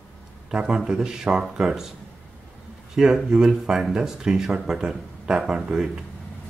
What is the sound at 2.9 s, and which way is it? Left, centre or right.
Speech, centre.